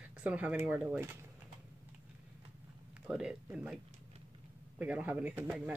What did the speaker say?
Because I don't have anywhere to like put it in my, like I don't have anything magnetic.